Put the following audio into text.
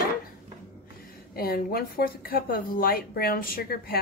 And 1/4 a cup of light brown sugar.